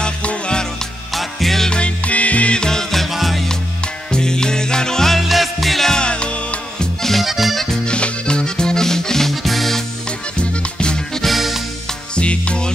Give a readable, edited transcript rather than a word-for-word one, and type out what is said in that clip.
Jugaron aquel 22 de mayo que le ganó al destilado. Si con